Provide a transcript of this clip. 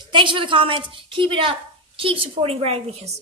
Thanks for the comments. Keep it up. Keep supporting Greg because